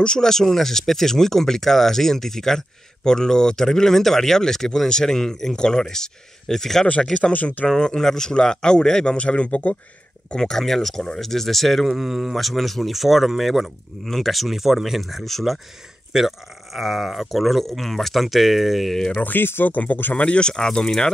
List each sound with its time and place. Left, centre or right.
0.0 s speech: centre
7.3 s speech: left
7.6 s speech: centre
10.3 s speech: centre
18.9 s speech: centre
19.2 s speech: left
20.2 s speech: centre